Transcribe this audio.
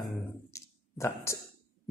That.